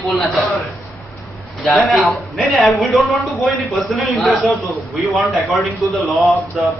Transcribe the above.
बोलना चाहता हूँ। नहीं, we don't want to go any personal interest also. We want according to the law of the